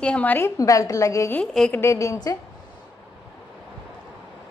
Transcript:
की हमारी बेल्ट लगेगी 1-1.5 इंच।